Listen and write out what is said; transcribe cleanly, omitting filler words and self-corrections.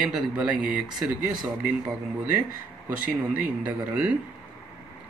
ஏன்றதுக்கு பதிலாக இங்கே எக்ஸ் இருக்குது. ஸோ அப்படின்னு பார்க்கும்போது கொஸ்டின் வந்து இன்டகரல்.